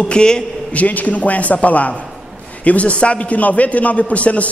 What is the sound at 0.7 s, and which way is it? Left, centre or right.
A man's voice, left.